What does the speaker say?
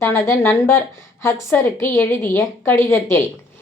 தனது நண்பர் ஹக்சருக்கு எழுதிய கடிதத்தில்.